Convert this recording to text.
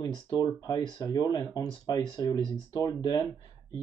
Install PySerial, and once PySerial is installed, then